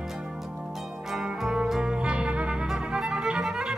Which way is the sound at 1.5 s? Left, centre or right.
Centre.